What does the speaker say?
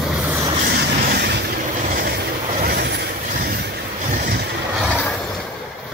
(no speech)